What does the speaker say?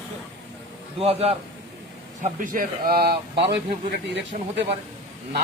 2026-এর 12ই ফেব্রুয়ারি একটা ইলেকশন হতে পারে না।